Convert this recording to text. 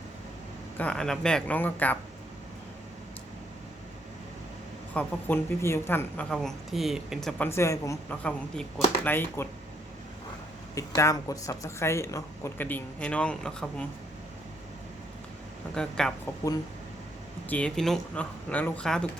ก็อันดับแรกน้องก็กราบ ขอบพระคุณพี่ๆทุกท่านนะครับผมที่เป็นสปอนเซอร์ให้ผมนะครับผมที่กดไลค์กด ติดตามกด Subscribe เนาะกดกระดิ่งให้น้องนะครับผม แล้วก็กราบขอบคุณ พี่เก๋พี่นุเนาะและลูกค้าทุก